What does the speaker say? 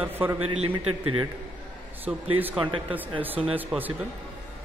For a very limited period, so please contact us as soon as possible.